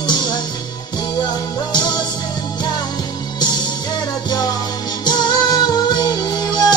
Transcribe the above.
We are lost in time, and I don't know.